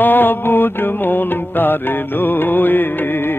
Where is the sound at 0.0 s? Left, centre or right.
Left.